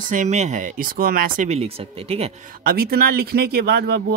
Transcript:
सेमे है, इसको हम ऐसे भी लिख सकते हैं, ठीक है। अब इतना लिखने के बाद बाबू।